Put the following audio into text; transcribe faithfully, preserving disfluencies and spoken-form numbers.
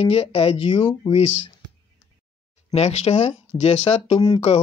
As you wish. Next है जैसा तुम कहो।